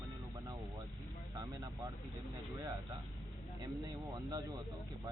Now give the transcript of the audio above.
બનેલો બનાવ હોવાથી સામેના પાડથી જેમને જોયા હતા એમને એવો અંદાજો હતો કે.